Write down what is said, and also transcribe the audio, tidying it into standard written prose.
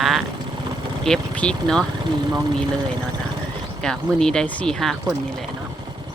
เก็บพริกเนาะนี่มองนี้เลยเนาะจ้ะก็มื้อนี้ได้4-5คนนี่แหละเนาะ